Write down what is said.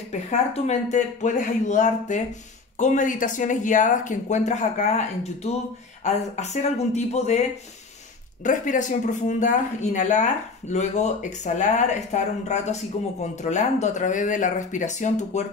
Despejar tu mente, puedes ayudarte con meditaciones guiadas que encuentras acá en YouTube, a hacer algún tipo de respiración profunda, inhalar, luego exhalar, estar un rato así como controlando a través de la respiración tu cuerpo.